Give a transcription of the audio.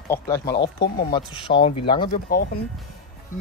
Auch gleich mal aufpumpen, um mal zu schauen, wie lange wir brauchen.